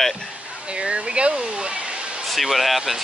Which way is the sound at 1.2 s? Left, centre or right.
Right.